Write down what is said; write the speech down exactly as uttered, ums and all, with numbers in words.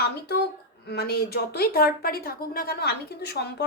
আমি তো মানে যতই থার্ড পার্টি থাকুক না কেন, আমি কিন্তু সম্পর্ক।